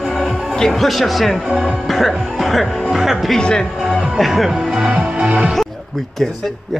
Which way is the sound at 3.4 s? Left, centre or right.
Centre.